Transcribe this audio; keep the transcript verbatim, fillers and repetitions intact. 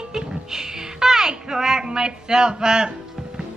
I crack myself up.